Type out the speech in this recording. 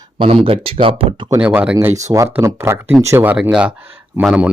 మనం గట్టిగా పట్టుకునే వారంగా, ఈ సువార్తను ప్రకటించే వారంగా మనము.